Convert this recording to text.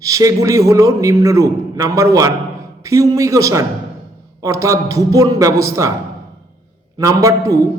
সেগুলি হলো নিম্নরূপ। নাম্বার 1, ফিউমিগেশন অর্থাৎ ধূপন ব্যবস্থা। নাম্বার 2,